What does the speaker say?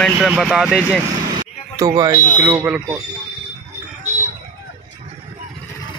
Comment में बता दीजिए। तो गाइस ग्लोबल को।